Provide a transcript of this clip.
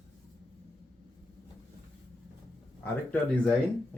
আরেকটা ডিজাইন।